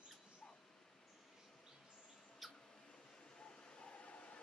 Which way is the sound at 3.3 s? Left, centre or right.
Left.